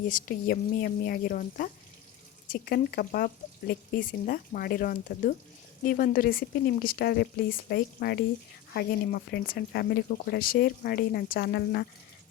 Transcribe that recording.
ಎಷ್ಟು yummy yummy ಆಗಿರುವಂಥ chicken kebab leg ಪೀಸಿಂದ ಮಾಡಿರೋವಂಥದ್ದು. ಈ ಒಂದು ರೆಸಿಪಿ ನಿಮ್ಗೆ ಇಷ್ಟ ಆದರೆ ಪ್ಲೀಸ್ ಲೈಕ್ ಮಾಡಿ, ಹಾಗೆ ನಿಮ್ಮ ಫ್ರೆಂಡ್ಸ್ ಆ್ಯಂಡ್ ಫ್ಯಾಮಿಲಿಗೂ ಕೂಡ ಶೇರ್ ಮಾಡಿ. ನನ್ನ ಚಾನಲ್ನ.